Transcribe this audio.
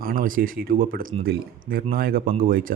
ആണവശേഷി രൂപപ്പെടുത്തുന്നതിൽ നിർണായക പങ്കുവഹിച്ച.